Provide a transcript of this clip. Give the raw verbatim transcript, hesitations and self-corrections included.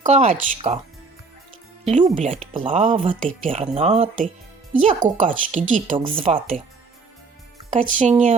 Качка. Люблять плавати, пірнати. Як у качки діток звати? Каченя.